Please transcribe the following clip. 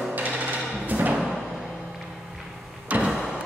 (no speech)